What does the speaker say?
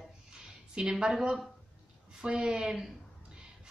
Sin embargo, fue